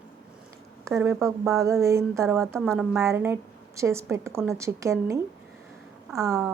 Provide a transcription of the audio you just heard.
కరివేపాకు బాగా వేగిన తర్వాత మనం మ్యారినేట్ చేసి పెట్టుకున్న చికెన్ని.